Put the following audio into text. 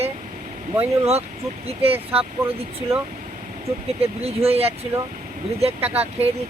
মইনুল হক চুটকিতে সাফ করে দিচ্ছিল, চুটকিতে ব্রিজ হয়ে যাচ্ছিল, ব্রিজের টাকা খেয়ে নিচ্ছিল।